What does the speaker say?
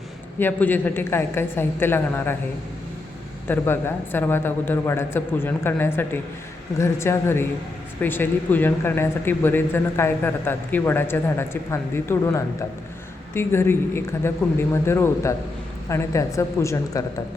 या पूजेसाठी काय काय साहित्य लागणार आहे तर बघा, सर्वात अगोदर वडाचं पूजन करण्यासाठी घरच्या घरी स्पेशली पूजन करण्यासाठी बरेच जण काय करतात की वडाच्या झाडाची फांदी तोडून आणतात, ती घरी एखाद्या कुंडीमध्ये रोवतात आणि त्याचं पूजन करतात.